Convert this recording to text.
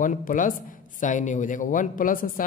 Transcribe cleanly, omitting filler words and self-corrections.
1 plus sign ए हो जाएगा। 1 plus.